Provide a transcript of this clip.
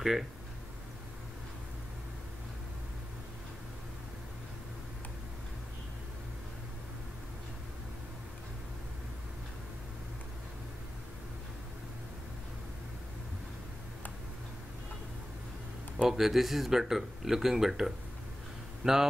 Okay, this is better, looking better. Now.